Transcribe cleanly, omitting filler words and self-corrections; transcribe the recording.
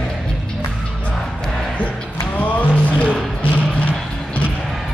Oh, shit.